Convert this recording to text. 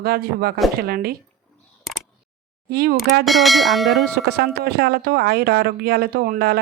ఉగాది శుభాకాంక్షలు అండి. ఈ ఉగాది రోజు అందరూ సుఖ సంతోషాలతో ఆయురారోగ్యాలతో ఉండాలని.